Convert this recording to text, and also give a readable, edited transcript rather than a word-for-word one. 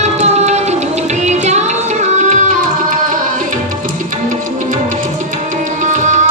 পথ ভুলে যায়। নিঝুম সন্ধ্যা।